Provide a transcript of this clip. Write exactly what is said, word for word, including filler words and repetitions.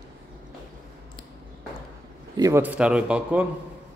И вот второй балкон.